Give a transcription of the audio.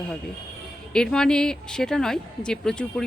হবে। এর মানে সেটা নয় যে প্রচুর।